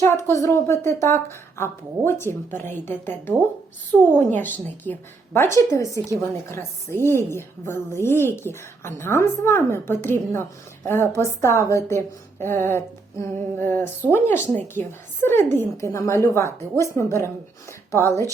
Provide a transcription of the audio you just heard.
Спочатку зробите так, а потім перейдете до соняшників. Бачите, ось які вони красиві, великі. А нам з вами потрібно поставити соняшників серединки намалювати. Ось ми беремо паличку.